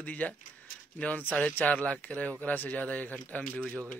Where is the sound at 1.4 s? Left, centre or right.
Left.